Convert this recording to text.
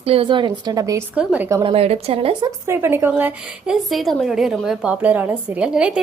Exclusive instant அப்டேட்ஸ்க்கு மறக்காம நம்ம YouTube சேனலை சப்ஸ்கிரைப் பண்ணிக்கோங்க. எஸ், ஜீ தமிழுடைய ரொம்பவே பாப்புலரான சீரியல் நினைத்தேன்.